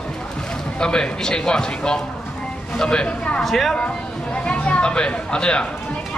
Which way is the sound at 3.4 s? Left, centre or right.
Centre.